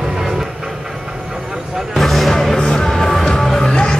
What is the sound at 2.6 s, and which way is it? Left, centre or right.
Music, left.